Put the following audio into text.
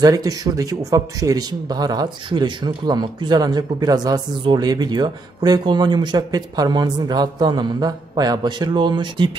Özellikle şuradaki ufak tuşa erişim daha rahat. Şu ile şunu kullanmak güzel ancak bu biraz daha sizi zorlayabiliyor. Buraya konulan yumuşak ped parmağınızın rahatlığı anlamında bayağı başarılı olmuş. DPI.